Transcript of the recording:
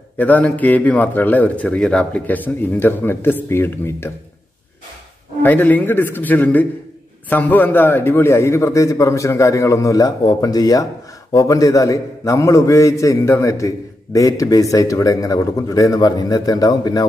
ഏതാനും KB മാത്രമുള്ള ഒരു ചെറിയൊരു application, internet speed metre. അതിന്റെ ലിങ്ക് ഡിസ്ക്രിപ്ഷനിലുണ്ട്. സംഭവം എന്താ, അടിപൊളിയാണ്. ഇതിന് പ്രത്യേകിച്ച് പെർമിഷനും കാര്യങ്ങളൊന്നുമില്ല. ഓപ്പൺ ചെയ്യുക. ഓപ്പൺ ചെയ്താൽ നമ്മൾ ഉപയോഗിച്ച internet date base ആയിട്ട് ഇവിടെ എങ്ങനെ കൊടുക്കും. ടുഡേ എന്ന് പറഞ്ഞ് ഇന്നത്തെ ഉണ്ടാവും. പിന്നെ